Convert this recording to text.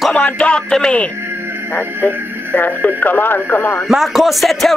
Come on, talk to me. That's it. That's it. Come on, come on.